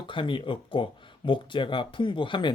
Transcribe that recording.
부족함이 없고 목재가 풍부하면.